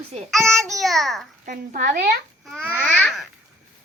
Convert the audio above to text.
છે. તને ભાવે? હા.